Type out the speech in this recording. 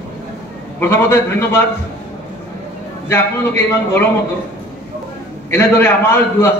প্ৰথমতে ধন্যবাদ যে আপোনালোকে ইমান গৰমতো এনেদৰে আমাৰ।